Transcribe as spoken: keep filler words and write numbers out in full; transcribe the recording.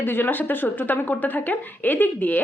দুজনের সাথে শত্রুতামি করতে থাকেন। এদিক দিয়ে।